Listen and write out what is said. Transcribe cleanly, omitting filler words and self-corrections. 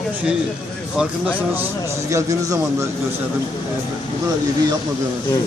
Şey, farkındasınız, siz geldiğiniz zaman da gösterdim. Bu kadar iri yapmadığını.